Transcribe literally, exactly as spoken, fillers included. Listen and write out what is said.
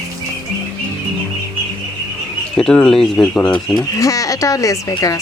এটারও লেস বের করা আছে না? হ্যাঁ, এটাও লেস মেকার।